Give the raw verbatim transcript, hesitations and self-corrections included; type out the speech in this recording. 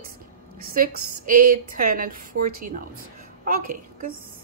six, eight, ten, and fourteen ounce. Okay, because.